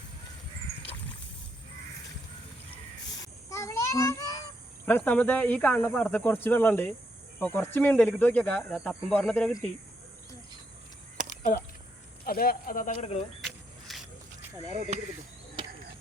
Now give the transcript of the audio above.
Friends, നമ്മുടെ ഈ കാണുന്ന പാടത്ത് കുറച്ച് വെള്ളമുണ്ട്. അപ്പോൾ കുറച്ച് മീൻ ഉണ്ട്, കിട്ടി നോക്കിയേക്കാം. തപ്പുമ്പോൾ ഒരെണ്ണത്തിനെ കിട്ടി. അതാ അതെ, അതാ കിടക്കണു. അതാ റോട്ടിലേക്ക് എടുത്തിട്ട്.